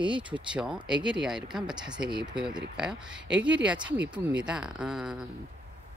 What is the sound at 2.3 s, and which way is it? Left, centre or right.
Speech, centre.